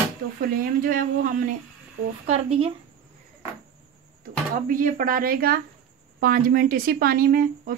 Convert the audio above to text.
तो फ्लेम जो है वो हमने ऑफ कर दी है। तो अब ये पड़ा रहेगा 5 मिनट इसी पानी में और।